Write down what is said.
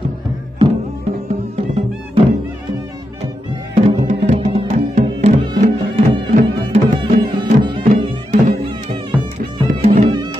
(no speech)